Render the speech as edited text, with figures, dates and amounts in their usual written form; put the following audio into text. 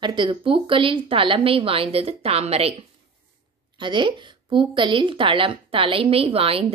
அடுத்தது பூக்களில் தலைமை வாய்ந்தது தாமரை. அது பூக்களில் தலைமை வாய்ந்த.